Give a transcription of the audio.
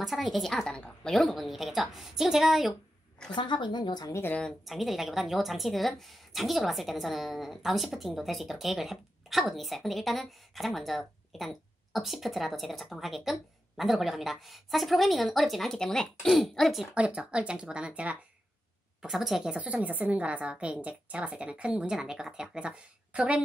차단이 되지 않았다는 거, 뭐 이런 부분이 되겠죠. 지금 제가 요 구상하고 있는 요 장비들은, 장비들이라기보다는 요 장치들은 장기적으로 봤을 때는 저는 다운시프팅도 될 수 있도록 계획을 하고는 있어요. 근데 일단은 가장 먼저 일단 업시프트라도 제대로 작동하게끔 만들어 보려고 합니다. 사실 프로그래밍은 어렵진 않기 때문에 어렵죠. 어렵지 않기보다는 제가 복사부채에서 수정해서 쓰는 거라서 그게 이제 제가 봤을 때는 큰 문제는 안 될 것 같아요. 그래서 프로그램.